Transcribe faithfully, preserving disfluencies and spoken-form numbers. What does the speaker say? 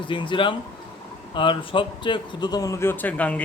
জিঞ্জিরাম। আর সবচেয়ে ক্ষুদ্রতম নদী হচ্ছে গাঙ্গেয়।